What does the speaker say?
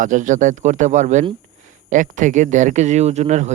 বাজার যাতায়াত করতে পারবেন। 1 থেকে 1.5 কেজি ওজনের।